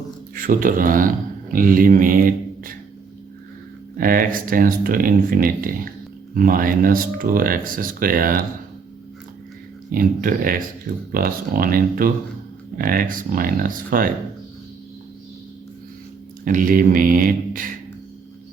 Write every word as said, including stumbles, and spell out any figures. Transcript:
সুতরাং limit x tends to infinity minus two x square into x cube plus one into x minus five limit.